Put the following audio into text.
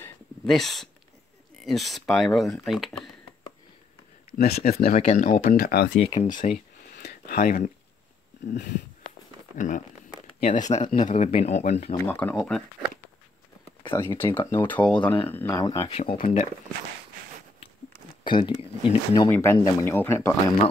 This is Spyro, like, this is never getting opened, as you can see. I haven't. Yeah, this never been opened, and I'm not going to open it. Because as you can see, it's got no toes on it, and I haven't actually opened it. Because you normally bend them when you open it, but I am not.